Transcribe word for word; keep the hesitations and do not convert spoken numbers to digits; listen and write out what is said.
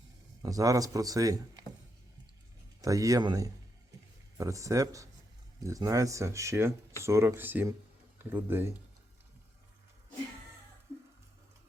А зараз про цей таємний рецепт дізнається ще сорок сім людей.